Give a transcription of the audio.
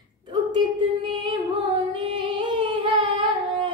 तू कितनी भोली है।